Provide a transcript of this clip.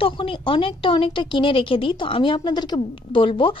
তখনই অনেকটা অনেকটা কিনে রেখে দিই। তো আমি আপনাদেরকে বলবো।